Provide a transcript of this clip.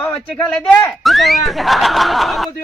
વચ્ચે ખા લઈ દે. શું કરવા?